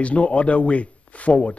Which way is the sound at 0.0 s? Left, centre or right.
Left.